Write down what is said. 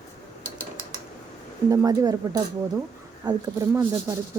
இந்த மாதிரி வறுப்பட்டால் போதும். அதுக்கப்புறமா அந்த பருப்பு.